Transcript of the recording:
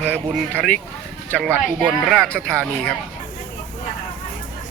ภอบุญทริก จังหวัดอุบลราชธานีครับ